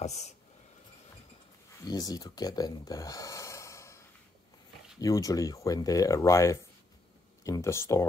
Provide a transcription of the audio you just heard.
As easy to get, and usually when they arrive in the store.